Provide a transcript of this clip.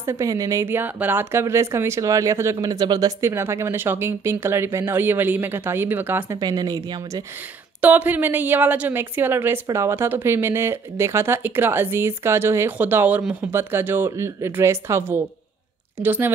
ने पहनने नहीं दिया। बारात का भी ड्रेस कमीज शलवार लिया था जो कि मैंने ज़बरदस्ती पहना था कि मैंने shocking pink colour ही पहनना, और ये वलीमे का था, ये भी वकास ने पहनने नहीं दिया मुझे। तो फिर मैंने ये वाला जो मैक्सी वाला ड्रेस पड़ा हुआ था, तो फिर मैंने देखा था इकरा अजीज़ का जो है खुदा और मोहब्बत का जो ड्रेस था वो जो उसने।